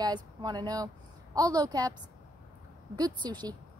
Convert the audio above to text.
Guys want to know, all low caps, good sushi.